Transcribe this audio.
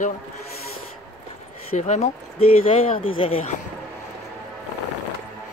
C'est vraiment désert, désert.